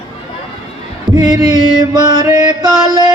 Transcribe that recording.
ফিরিবারে কালে।